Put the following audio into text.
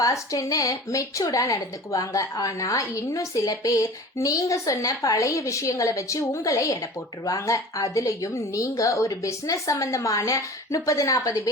பாஸ்ட்னு மெச்சூர்டா நடந்துக்குவாங்க. ஆனா இன்னும் சில பேர் நீங்க சொன்ன பழைய விஷயங்களை வச்சு உங்களை எடை போட்டுருவாங்க. அதுலயும் நீங்க ஒரு பிசினஸ் சம்பந்தமான 30-40.